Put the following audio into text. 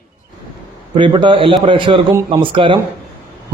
പ്രിയപ്പെട്ട എല്ലാ പ്രേക്ഷകർക്കും നമസ്കാരം.